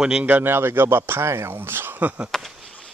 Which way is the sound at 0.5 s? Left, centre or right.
Right.